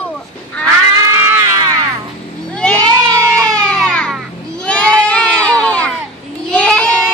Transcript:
Ah! Yeah! Yeah! Yeah!